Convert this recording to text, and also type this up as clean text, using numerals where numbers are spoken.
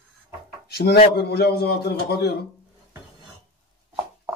Şimdi ne yapıyorum? Ocağımızın altını kapatıyorum.